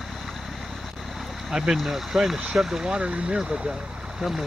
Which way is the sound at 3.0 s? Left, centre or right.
Right.